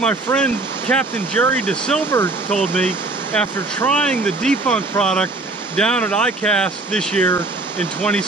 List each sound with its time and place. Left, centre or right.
0.0 s speech: centre